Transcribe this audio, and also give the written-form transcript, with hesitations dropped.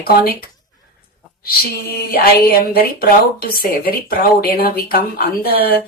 Iconic. I am very proud to say, very proud, ஏன்னா we come அந்த.